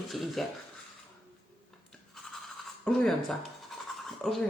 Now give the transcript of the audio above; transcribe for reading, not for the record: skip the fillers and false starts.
Ci idzie. Żująca.